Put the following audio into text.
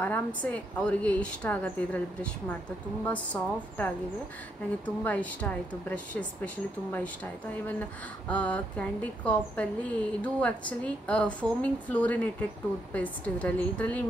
ಆರಾಮ್ಸೆ ಅವರಿಗೆ ಇಷ್ಟ ಆಗುತ್ತೆ ಇದರಲ್ಲಿ ಬ್ರಷ್ ಮಾಡ್ತಾ. ತುಂಬ ಸಾಫ್ಟ್ ಆಗಿದೆ, ನನಗೆ ತುಂಬ ಇಷ್ಟ ಆಯಿತು. ಬ್ರಷ್ ಎಸ್ಪೆಷಲಿ ತುಂಬ ಇಷ್ಟ ಆಯಿತು. ಈವನ್ ಕ್ಯಾಂಡಿ ಕಾಪಲ್ಲಿ ಇದು actually foaming fluorinated tooth paste. ಇದರಲ್ಲಿ.